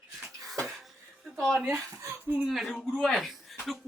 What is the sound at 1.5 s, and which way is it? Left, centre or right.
Speech, right.